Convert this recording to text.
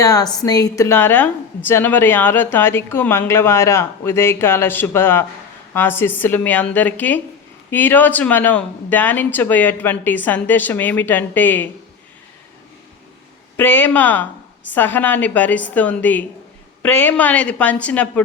స్నేహితులారా, జనవరి 6వ తారీఖు మంగళవార ఉదయకాల శుభ ఆశీస్సులు మీ అందరికీ. ఈరోజు మనం ధ్యానించబోయేటువంటి సందేశం ఏమిటంటే, ప్రేమ సహనాన్ని భరిస్తుంది. ప్రేమ అనేది పంచినప్పుడు.